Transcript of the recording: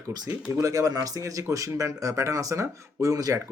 করছি, এগুলোকে আবার নার্সিংয়ের যে কোশ্চেন প্যাটার্ন আছে না, ওই অনুযায়ী অ্যাড।